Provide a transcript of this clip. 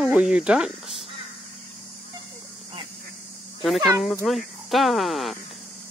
All you ducks? Do you want to come with me? Duck!